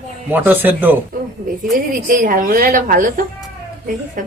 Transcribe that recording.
মটর সেদ্ধ। বেশি বেশি দিচ্ছে এই ঝালমুড়িটা ভালো তো, দেখি সব।